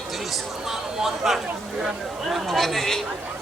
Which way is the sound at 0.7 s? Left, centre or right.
Centre.